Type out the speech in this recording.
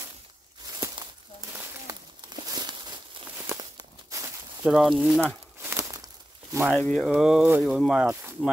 ច្រើនណាស់ម៉ែវាអើយអូយម៉ែអត់។